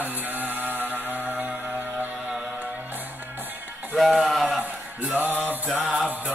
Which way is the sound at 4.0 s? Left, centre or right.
Centre.